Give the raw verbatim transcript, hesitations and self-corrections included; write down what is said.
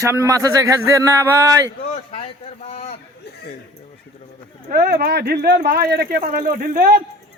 সামনে মাছ আছে, খেঁচ দিয়ে না ভাই। এ ভাই, ঢিল দেন ভাই, এটা কে বানালো? ঢিল দেন।